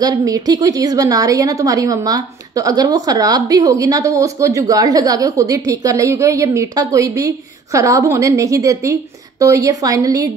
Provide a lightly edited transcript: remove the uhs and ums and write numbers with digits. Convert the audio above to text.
अगर मीठी कोई चीज़ बना रही है ना तुम्हारी मम्मा, तो अगर वो ख़राब भी होगी ना तो वो उसको जुगाड़ लगा के खुद ही ठीक कर लेगी, क्योंकि ये मीठा कोई भी ख़राब होने नहीं देती। तो ये फाइनली।